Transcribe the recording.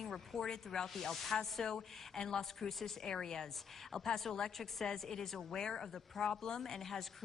Reported throughout the El Paso and Las Cruces areas. El Paso Electric says it is aware of the problem and has